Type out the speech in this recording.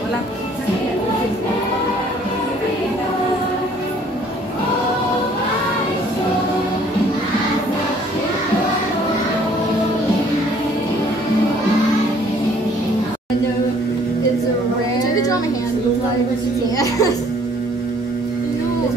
No, it's a rare. Draw my hand. Yes.